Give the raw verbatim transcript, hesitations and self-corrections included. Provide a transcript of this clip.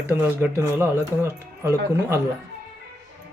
ಗಟ್ಟಿ ಅಂದ್ರೆ ಅಷ್ಟು ಗಟ್ಟಿನೂ ಅಲ್ಲ, ಅಳಕಂದ್ರೆ ಅಷ್ಟು ಅಳಕೂ ಅಲ್ಲ.